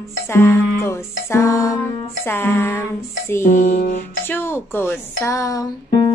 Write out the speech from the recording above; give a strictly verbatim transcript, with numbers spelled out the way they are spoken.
สามกดสองสามสี่ชู่กดสอง。